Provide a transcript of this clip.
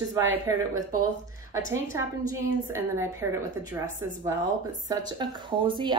Which is why I paired it with both a tank top and jeans, and then I paired it with a dress as well. But such a cozy